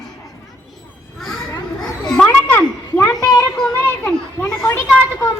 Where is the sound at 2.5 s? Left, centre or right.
Left.